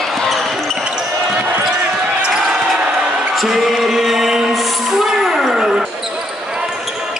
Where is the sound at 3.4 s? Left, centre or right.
Centre.